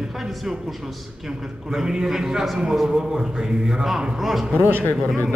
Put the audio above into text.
Haideți eu cu și să chem că La mine e înregistrat numărul lui Roșca, era... Roșca. Roșca ai vorbit,